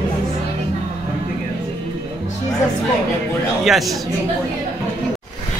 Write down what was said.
She's a sport. Yes.